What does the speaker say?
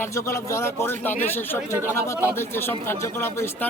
কার্যকলাপ যারা করেন তাদের সেসব ঠিকানা বা তাদের যেসব কার্যকলাপের স্থান।